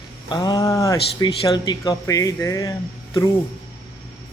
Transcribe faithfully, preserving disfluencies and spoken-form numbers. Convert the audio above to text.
Ah, specialty cafe din. True.